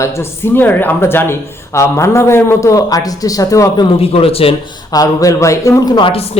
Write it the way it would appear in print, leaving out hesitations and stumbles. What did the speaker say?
একজন সিনিয়র, আমরা জানি মান্না ভাইয়ের মতো আর্টিস্টের সাথেও আপনি মুভি করেছেন, আর রুবেল ভাই, এমন কোনো আর্টিস্ট।